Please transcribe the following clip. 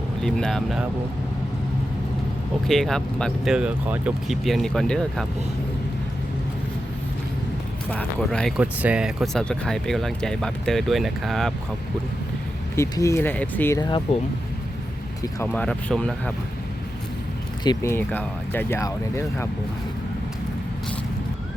ริมน้ำนะครับผม โอเคครับบาร์ปีเตอร์ก็ขอจบคลิปเพียงนี้ก่อนเด้อครับผม ฝากกดไลค์กดแชร์กด Subscribe เป็นกำลังใจบาร์ปีเตอร์ด้วยนะครับ ขอบคุณ พี่ๆและ FC นะครับผม ที่เข้ามารับชมนะครับ คลิปนี้ก็จะยาวในเด้อครับผม